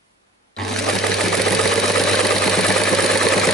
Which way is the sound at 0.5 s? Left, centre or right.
Centre.